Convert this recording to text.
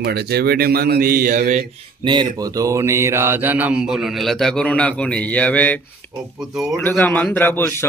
చెవిడి మందియవే నేర్పుతో నీరాజనంబులు నిలత గురునకు నియ్యవే ఒప్పుతోడుగా మంత్రపుష్ప.